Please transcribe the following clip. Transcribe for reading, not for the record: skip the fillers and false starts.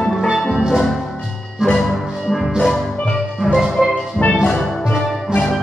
(no speech)